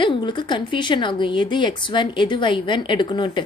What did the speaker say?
உங்களுக்கு கன்ஃபியூஷன் ஆகும், எது x1 எது y1 எடுக்கணுன்ட்டு.